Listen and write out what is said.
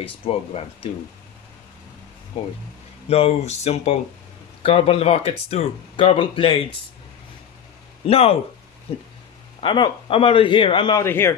Program 2. Oh, no, simple. Kerbal Rockets 2. Kerbal Planes. No! I'm out. I'm out of here. I'm out of here.